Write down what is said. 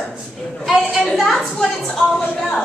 And that's what it's all about.